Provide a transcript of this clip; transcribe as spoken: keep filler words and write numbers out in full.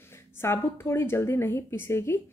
साबुत थोड़ी जल्दी नहीं पिसेगी।